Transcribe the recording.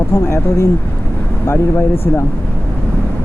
প্রথম এতদিন বাড়ির বাইরে ছিলাম।